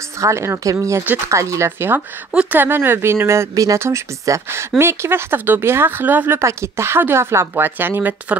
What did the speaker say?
الصغار لأنه كمية جد قليله فيهم والثمن ما بيناتهمش بزاف. Mais كيف تحتفظوا بها؟ خلوها في le paquet تاعها وديروها في la boîte، يعني ما.